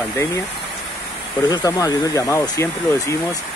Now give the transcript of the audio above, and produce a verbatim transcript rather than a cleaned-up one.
Pandemia. Por eso estamos haciendo el llamado, siempre lo decimos.